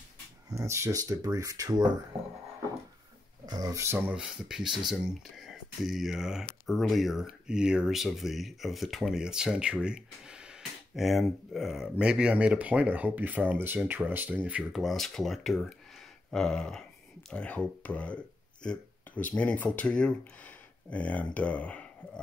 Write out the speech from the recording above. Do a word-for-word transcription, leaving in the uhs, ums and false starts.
That's just a brief tour of some of the pieces in the uh, earlier years of the of the twentieth century. And uh, maybe I made a point. I hope you found this interesting. If you're a glass collector, uh, I hope uh, it was meaningful to you. And uh,